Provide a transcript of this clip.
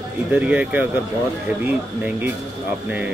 इधर यह है कि अगर बहुत हैवी महंगी आपने।